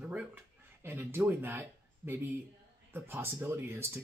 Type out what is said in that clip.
the road. And in doing that, maybe the possibility is to